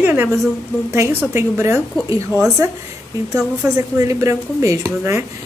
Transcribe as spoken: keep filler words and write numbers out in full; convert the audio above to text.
Né? Mas eu não tenho, só tenho branco e rosa. Então, vou fazer com ele branco mesmo, né?